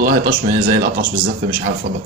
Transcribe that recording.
والله طشمه زي الأطرش بالزفه، مش عارف ربك.